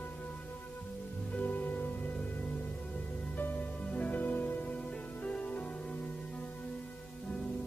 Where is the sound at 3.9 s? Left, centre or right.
Left.